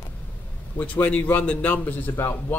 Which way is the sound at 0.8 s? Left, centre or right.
Left.